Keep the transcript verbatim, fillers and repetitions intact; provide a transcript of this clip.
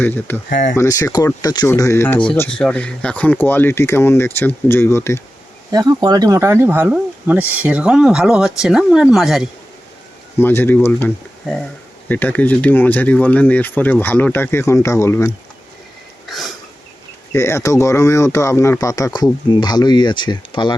হয়ে যেত। হ্যাঁ। মানে শেকড়টা চোট হয়ে যেত বলছেন। হ্যাঁ, শিকড় চট হয়ে যেত। এখন কোয়ালিটি কেমন দেখছেন জৈবতে? এখন কোয়ালিটি মোটামুটি ভালো, মানে সেরকম ভালো হচ্ছে না, মানে মাঝারি। মাঝারি বলবেন? হ্যাঁ। এটাকে যদি মাঝারি বলেন, এরপরে ভালোটাকে কোনটা বলবেন? এ এত গরমেও তো আপনার পাতা খুব ভালোই আছে, পালা।